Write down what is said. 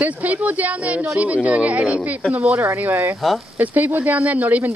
There's people down there not even doing it 80 feet from the water anyway. Huh? There's people down there not even